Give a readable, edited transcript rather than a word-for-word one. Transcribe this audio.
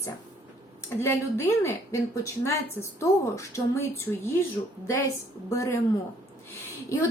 Для людини він починається з того, що ми цю їжу десь беремо. І от